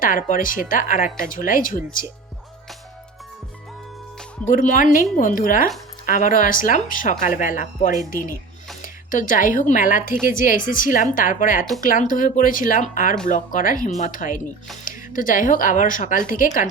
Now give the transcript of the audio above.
তারপরে সেটা আর একটা ঝোলায় ঝুলছে। গুড মর্নিং বন্ধুরা, আবারও আসলাম সকালবেলা পরের দিনে। তো যাই হোক, মেলা থেকে যে এসেছিলাম তারপরে এত ক্লান্ত হয়ে পড়েছিলাম আর ব্লগ করার হিম্মত হয়নি। তো যাই হোক, আবারও সকাল থেকে।